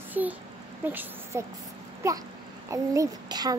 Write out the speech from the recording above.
See, make sure to subscribe and leave a comment.